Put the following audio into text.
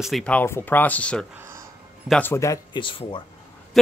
Powerful processor. That's what that is for.